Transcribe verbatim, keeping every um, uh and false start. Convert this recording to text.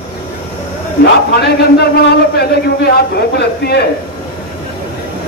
यहाँ थाने के अंदर बना लो पहले, क्योंकि यहाँ धूप रहती है।